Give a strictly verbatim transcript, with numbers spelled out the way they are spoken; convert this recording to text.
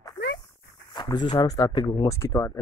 ብዙ ሳር ውስጥ አትግቡ፣ mosquito አለ።